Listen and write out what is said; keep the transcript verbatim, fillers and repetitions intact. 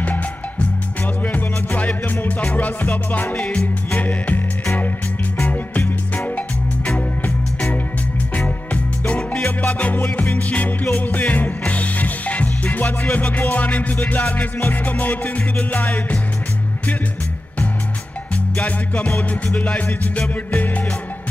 Because we're gonna drive them out of Rasta Valley. Yeah. Don't be a bag of wolf in sheep clothing. Because whatsoever go on into the darkness must come out into the light. Got to come out into the light each and every day. Yeah.